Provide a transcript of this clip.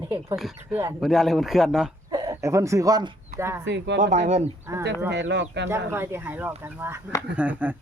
เลขเพิ่นเคลื่อน เพิ่นย้านเลขเพิ่นเคลื่อนเนาะ ให้เพิ่นซื้อก่อน จ้า ซื้อก่อน ความหมายเพิ่น จังสิให้ลอกกัน จังค่อยสิให้ลอกกันว่า